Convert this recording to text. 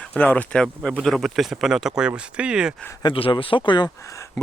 Вона росте, я буду робити десь, напевно, такої висоти, її, не дуже високою.